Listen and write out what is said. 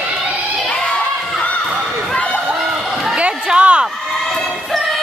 Good job.